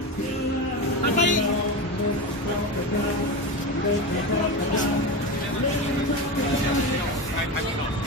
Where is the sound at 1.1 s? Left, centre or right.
Left.